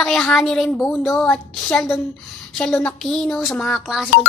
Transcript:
Kay Honey Rainbondo at Sheldon Aquino sa mga klase ko.